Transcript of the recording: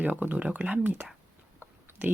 노력을 합니다. 근데